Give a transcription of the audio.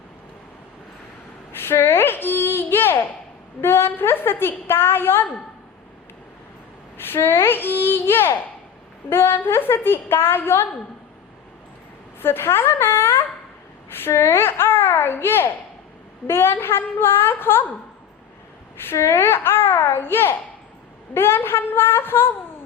11月 เดือนพฤศจิกายน11月 เดือนพฤศจิกายน สุดท้ายแล้วนะ12月 เดือนธันวาคม12月 เดือนธันวาคม。